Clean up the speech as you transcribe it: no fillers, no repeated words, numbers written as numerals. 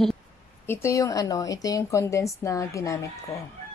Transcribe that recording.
Ito yung condensed na ginamit ko.